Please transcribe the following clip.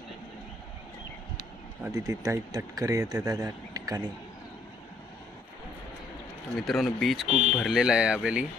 आदितीताई तटकरे येते त्या ठिकाणी. मित्रांनो, बीच खूप भरलेला आहे यावेळी.